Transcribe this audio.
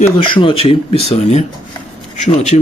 Ya da şunu açayım bir saniye. Şunu açayım.